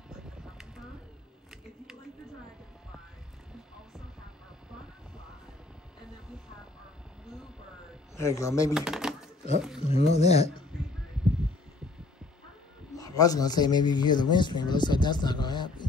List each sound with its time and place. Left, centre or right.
8.2 s a man's voice: centre
8.7 s typewriter: centre
9.8 s a man's voice: centre
12.9 s a man's voice: centre